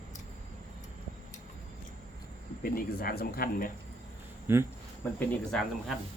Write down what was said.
เป็นเอกสารสำคัญไหม หืม มันเป็นเอกสารสำคัญ